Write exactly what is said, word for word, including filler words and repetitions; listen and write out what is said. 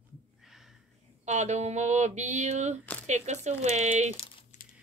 Automobile, take us away.